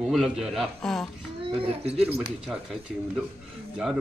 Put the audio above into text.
མང་པོ་ལབ་བྱས་ར། ད་དེ་པཎ་ཆེན་རིན་པོ་ཆེ་ཕྱག་ག་བྱེད་ཀྱི་མི་འདུག་རྒྱ་གར།